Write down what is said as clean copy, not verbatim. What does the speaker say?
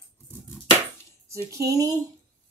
Zucchini.